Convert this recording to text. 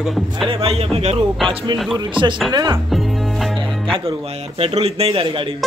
अरे भाई, अपने घर 5 मिनट दूर रिक्शा स्टैंड है ना यार, क्या करूँ भाई यार, पेट्रोल इतना ही जा रही गाड़ी में।